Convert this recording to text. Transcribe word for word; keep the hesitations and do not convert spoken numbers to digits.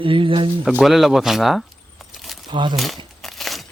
గొల్లెలో పోతుందా? పోతుంది.